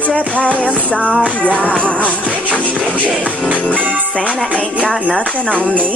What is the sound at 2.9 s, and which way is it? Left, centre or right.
Music, right.